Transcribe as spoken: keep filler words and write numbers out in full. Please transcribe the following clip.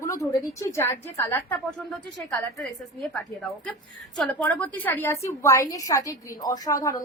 ধরে দিচ্ছি, যার যে কালারটা পছন্দ হচ্ছে সেই কালারটার এসএস নিয়ে পাঠিয়ে দাও, ওকে? চলো, পরবর্তী শাড়ি আসি, ওয়াইনের সাথে গ্রিন, অসাধারণ।